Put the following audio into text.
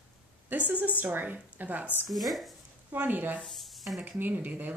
This is a story about Scooter, Juanita, and the community they